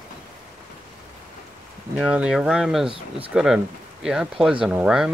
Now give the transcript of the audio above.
Now the aroma's, it's got a pleasant aroma.